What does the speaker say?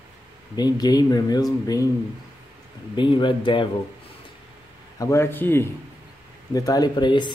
Bem gamer mesmo, bem, bem Red Devil. Agora aqui, detalhe para esse.